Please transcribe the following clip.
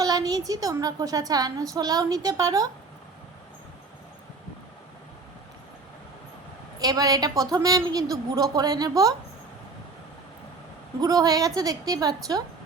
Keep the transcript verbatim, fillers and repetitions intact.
ছোলা নিয়েছি, তোমরা খোসা ছাড়ানো ছোলাও নিতে পারো। এবার এটা প্রথমে আমি কিন্তু গুঁড়ো করে নেব। গুঁড়ো হয়ে গেছে, দেখতেই পাচ্ছ।